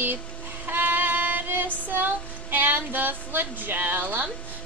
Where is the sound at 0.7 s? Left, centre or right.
Right.